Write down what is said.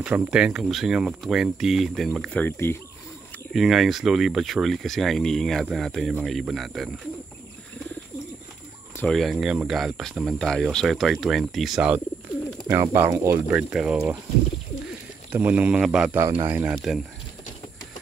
From 10, kung gusto nyo mag 20, then mag 30. Yun nga yung slowly but surely kasi nga iniingatan natin yung mga ibon natin. So yan, ngayon mag-aalpas naman tayo. So ito ay 20 south. Meron pa akong old bird pero ito muna ng mga bata unahin natin.